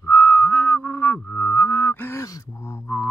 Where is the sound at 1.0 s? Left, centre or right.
Left.